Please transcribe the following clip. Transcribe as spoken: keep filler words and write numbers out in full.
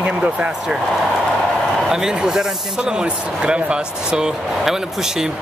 Him go faster. I mean, Was that unintentional? Solomon is run Yeah. fast, so I want to push him.